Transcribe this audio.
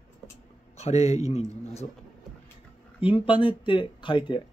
カレー移民の謎。インパネって書いて。